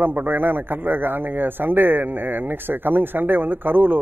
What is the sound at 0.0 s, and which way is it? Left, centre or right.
A man's voice, right.